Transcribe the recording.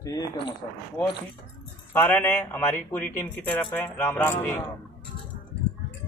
ठीक है मौसा। वो ठीक। सारे ने हमारी पूरी टीम की तरफ है राम राम जी।